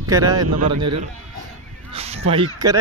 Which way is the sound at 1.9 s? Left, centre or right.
Centre.